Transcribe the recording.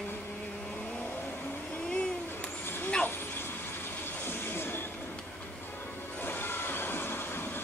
No.